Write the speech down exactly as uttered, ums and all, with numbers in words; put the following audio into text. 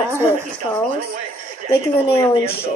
That's what it's called. Bigger than nail in shape.